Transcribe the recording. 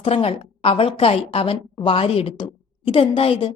വസ്ത്രങ്ങൾ അവൾക്കായി അവൻ വാരിയെടുത്തു. ഇതെന്താ ഇത്?